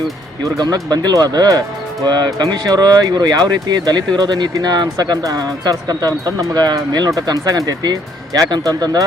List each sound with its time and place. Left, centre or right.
0.4 s speech: right
7.4 s speech: right
8.6 s speech: right